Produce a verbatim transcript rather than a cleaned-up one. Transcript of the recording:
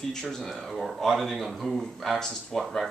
Features or auditing on who accessed what record.